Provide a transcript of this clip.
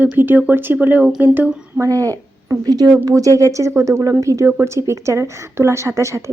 Video করছি বলে ও কিন্তু মানে ভিডিও বুঝে গেছে যে কতগুলো আমি ভিডিও করছি পিকচারে তোলার সাথে সাথে।